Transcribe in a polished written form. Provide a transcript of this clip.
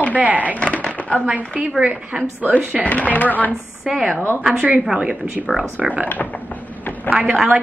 Bag of my favorite Hempz lotion. They were on sale. I'm sure you probably get them cheaper elsewhere, but I like